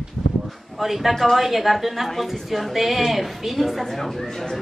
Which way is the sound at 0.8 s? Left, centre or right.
Centre.